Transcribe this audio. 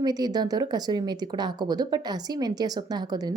ಮೇಥಿ ಇದ್ದಂಥವ್ರು ಕಸೂರಿ ಮೇಥಿ ಕೂಡ ಹಾಕೋಬೋದು. ಬಟ್ ಹಸಿ ಮೆಂತ್ಯ ಸೊಪ್ಪನ್ನ ಹಾಕೋದ್ರಿಂದ.